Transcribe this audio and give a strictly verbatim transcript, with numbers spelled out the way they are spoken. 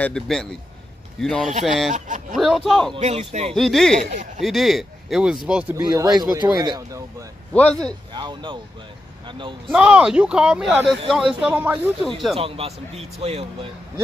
Had the Bentley. You know what I'm saying? Real talk. Bentley Stage. He did. He did. It was supposed to be a race between the. Around, though, but was it? I don't know, but I know. It was No, you called me out. It's, it's still on my YouTube channel. You Talking about some V twelve, but.